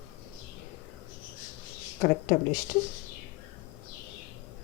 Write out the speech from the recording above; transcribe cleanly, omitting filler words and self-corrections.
கரெக்டாக அப்படி வச்சுட்டு.